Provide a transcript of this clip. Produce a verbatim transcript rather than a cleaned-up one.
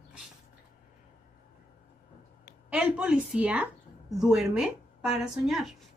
El policía duerme para soñar.